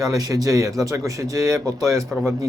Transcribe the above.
Ale się dzieje. Dlaczego się dzieje? Bo to jest prowadnica.